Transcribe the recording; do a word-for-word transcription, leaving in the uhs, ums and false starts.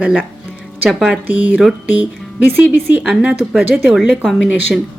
ಚಪಾತಿ, ರೊಟ್ಟಿ, ಬಿಸಿ ಬಿಸಿ ಅನ್ನ, ತುಪ್ಪ ಜೊತೆ ಒಳ್ಳೆ ಕಾಂಬಿನೇಷನ್.